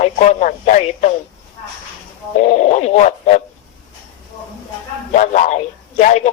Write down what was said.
ยก่อนนั่นได้ตั้ง โอ้ย งวดละหลาย ยายก็